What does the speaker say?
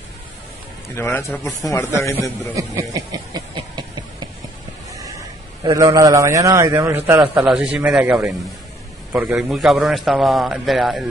Y le van a echar por fumar también dentro. Es la 1 de la mañana y tenemos que estar hasta las 6:30 que abren. Porque el muy cabrón estaba. El